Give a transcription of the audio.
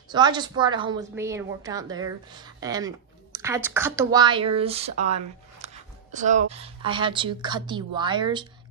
So I just brought it home with me and worked out there, and I had to cut the wires. So I had to cut the wires.